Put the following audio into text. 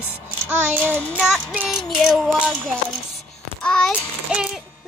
I am not mean, you are gross. I eat.